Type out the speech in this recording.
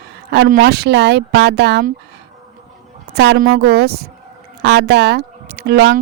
আর মশলায় বাদাম, চারমগজ, আদা, লঙ্কা।